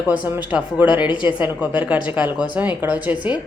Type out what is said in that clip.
కోసం స్టఫ్ కూడా రెడీ చేశాను కొబ్బరి కర్జికాయల కోసం. ఇక్కడ వచ్చేసి.